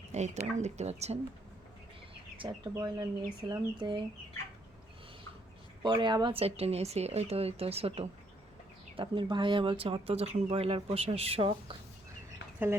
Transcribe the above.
এই তো দেখতে পাচ্ছেন, চারটা ব্রয়লার নিয়েছিলাম, তে পরে আবার চারটে নিয়েছি। ওই তো ছোটো। তা আপনার ভাইয়া বলছে অত যখন ব্রয়লার পোষার শখ তাহলে।